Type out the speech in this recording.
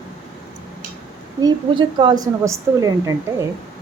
ఈ పూజకు కావాల్సిన వస్తువులు ఏంటంటే,